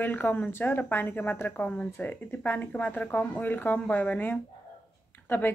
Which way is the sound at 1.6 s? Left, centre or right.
Left.